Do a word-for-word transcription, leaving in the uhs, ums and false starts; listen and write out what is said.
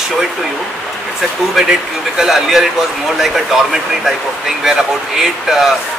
Show it to you. It's a two-bedded cubicle. Earlier it was more like a dormitory type of thing where about eight uh,